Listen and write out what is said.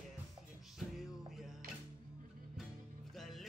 Если б жил я.